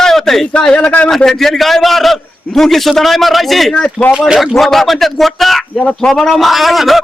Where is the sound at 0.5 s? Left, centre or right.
Left.